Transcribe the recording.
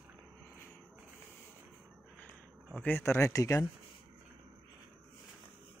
Oke, terredikan.